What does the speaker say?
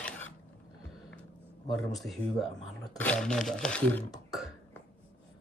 Varmasti hyvää. Mä luulen, että tää on muuta aika kirpakka.